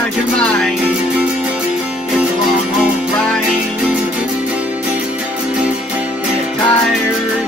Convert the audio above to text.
Your mind. It's a long home grind. And it tires.